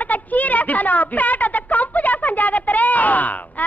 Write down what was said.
చీరేస్తాను, పేటంతా కంపు చేస్తాను, జాగ్రత్త రే.